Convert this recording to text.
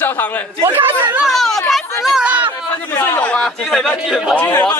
我开始录了，我开始录了。不是有吗？鸡腿饭，鸡腿饭，鸡腿饭。